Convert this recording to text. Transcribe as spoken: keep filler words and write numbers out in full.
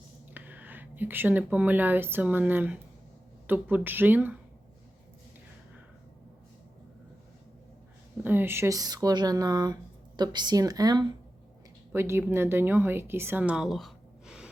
Якщо не помиляюсь, це в мене Топуджин. Щось схоже на Топсін М, подібне до нього якийсь аналог.